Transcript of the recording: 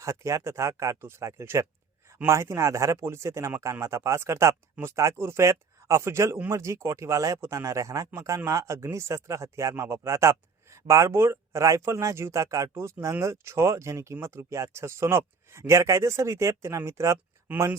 હથિયાર તથા કારતૂસ રાખેલ છે. માહિતીના આધારે પોલીસે તેના મકાનમાં તપાસ કરતા મુસ્તાક ઉર્ફે અફજલ ઉમરજી કોઠીવાલાએ પોતાના રહેણાંક મકાનમાં અગ્નિશસ્ત્ર હથિયારમાં વપરાતા બારબોર રાઇફલના જીવતા કારતૂસ નંગ 6, જેની કિંમત રૂપિયા 600નો ગેરકાયદેસર રીતે તેના મિત્ર.